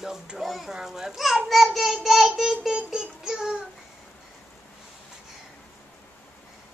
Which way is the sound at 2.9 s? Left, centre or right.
Centre.